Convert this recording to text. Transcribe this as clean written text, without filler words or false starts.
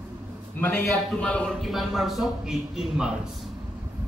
মানে ইয়াত তোমালোকৰ কিমান মাৰ্কছ? 18 মাৰ্কছ।